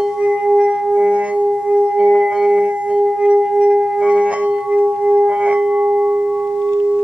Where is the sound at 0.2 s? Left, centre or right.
Right.